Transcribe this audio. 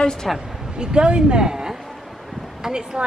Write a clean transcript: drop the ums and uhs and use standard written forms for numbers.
Ghost town. You go in there and it's like.